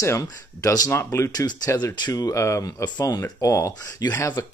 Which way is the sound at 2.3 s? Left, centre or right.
Left.